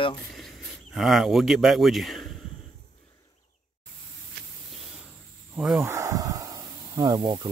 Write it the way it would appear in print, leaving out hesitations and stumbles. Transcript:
All right, we'll get back with you. Well, I walked a